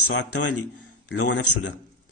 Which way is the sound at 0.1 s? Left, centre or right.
Left.